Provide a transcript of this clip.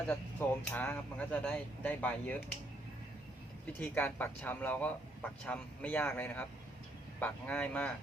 จะโทรมช้าครับ มันก็จะได้ใบเยอะ วิธีการปักชำเราก็ปักชำไม่ยากเลยนะครับ ปักง่ายมาก